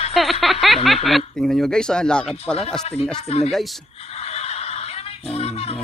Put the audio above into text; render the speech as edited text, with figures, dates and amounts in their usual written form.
Tingnan nyo guys ha, lakad pa lang, astig na astig na guys. Yan.